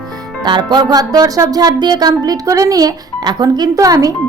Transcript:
তারপর ঘর দোর সব ঝাড় দিয়ে কমপ্লিট করে নিয়ে এখন কিন্তু আমি